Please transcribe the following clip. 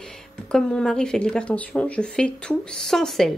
Comme mon mari fait de l'hypertension, je fais tout sans sel.